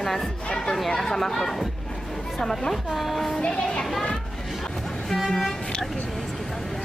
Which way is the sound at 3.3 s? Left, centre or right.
Left.